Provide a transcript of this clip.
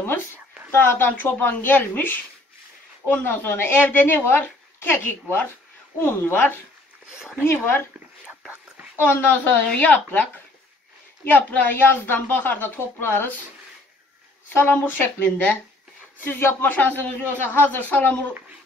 Dağdan çoban gelmiş. Ondan sonra evde ne var? Kekik var, un var. Ne var? Yaprak. Ondan sonra yaprak. Yaprağı yazdan baharda toplarız. Salamur şeklinde. Siz yapma şansınız yoksa hazır salamur.